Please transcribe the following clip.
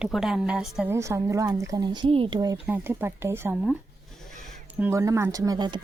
ఇటు కూడా ఎండేస్తుంది సందులో, అందుకనేసి ఇటువైపున అయితే పట్టేసాము. ఇంకొండ మంచం మీద అయితే.